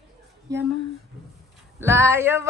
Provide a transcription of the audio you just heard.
यामा। ला यो।